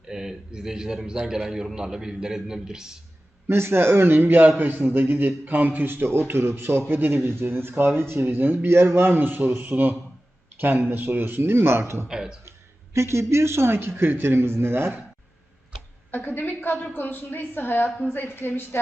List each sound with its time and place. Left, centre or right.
0.1 s a man's voice: centre
3.4 s a man's voice: right
8.2 s a man's voice: right
12.0 s a man's voice: centre
12.9 s a man's voice: right
16.1 s a woman's voice: left